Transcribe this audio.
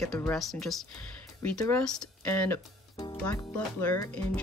Get the rest and just read the rest. And Black Butler in.